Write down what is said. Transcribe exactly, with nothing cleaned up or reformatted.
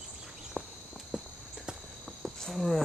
All right.